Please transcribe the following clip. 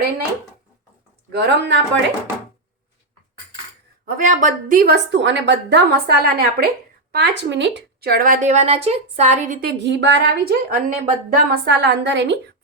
નહીં, ગરમ ના પડે. હવે આ બધી વસ્તુ અને બધા મસાલાને આપણે 5 મિનિટ ચડવા દેવાના છે. સારી રીતે ઘી બહાર આવી જાય અને બધા મસાલા અંદર એની.